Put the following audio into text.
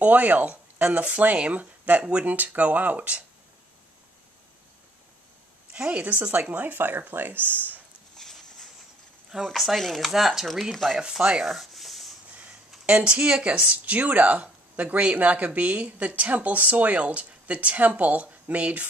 Oil and the flame that wouldn't go out. Hey, this is like my fireplace. How exciting is that to read by a fire? Antiochus, Judah, the great Maccabee, the temple soiled, the temple made